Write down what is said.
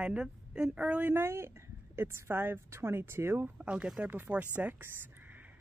Kind of an early night. It's 5:22. I'll get there before 6.